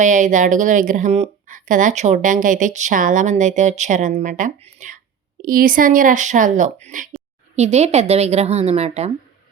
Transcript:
5 అడుగుల విగ్రహం కదా, చూడడానికి అయితే చాలామంది అయితే వచ్చారనమాట. ఈశాన్య రాష్ట్రాల్లో ఇదే పెద్ద విగ్రహం అన్నమాట.